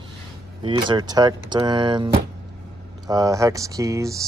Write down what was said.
These are Tekton hex keys.